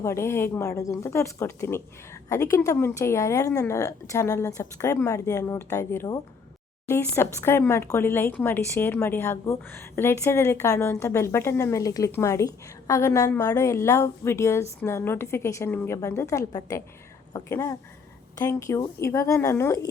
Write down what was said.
ವಡೆ ಹೇಗೆ ಮಾಡೋದು ಅಂತ ತೋರಿಸ್ಕೊಡ್ತೀನಿ. ಅದಕ್ಕಿಂತ ಮುಂಚೆ ಯಾರ್ಯಾರು ನನ್ನ ಚಾನಲ್ನ ಸಬ್ಸ್ಕ್ರೈಬ್ ಮಾಡ್ದಿರ ನೋಡ್ತಾ ಇದ್ದೀರೋ, ಪ್ಲೀಸ್ ಸಬ್ಸ್ಕ್ರೈಬ್ ಮಾಡ್ಕೊಳ್ಳಿ, ಲೈಕ್ ಮಾಡಿ, ಶೇರ್ ಮಾಡಿ ಹಾಗೂ ರೈಟ್ ಸೈಡಲ್ಲಿ ಕಾಣುವಂಥ ಬೆಲ್ ಬಟನ್ನ ಮೇಲೆ ಕ್ಲಿಕ್ ಮಾಡಿ. ಆಗ ನಾನು ಮಾಡೋ ಎಲ್ಲ ವಿಡಿಯೋಸ್ನ ನೋಟಿಫಿಕೇಷನ್ ನಿಮಗೆ ಬಂದು ತಲುಪತ್ತೆ. ಓಕೆನಾ? Thank you. ಇವಾಗ ನಾನು.